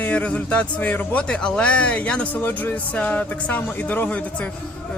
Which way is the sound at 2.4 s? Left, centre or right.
Left.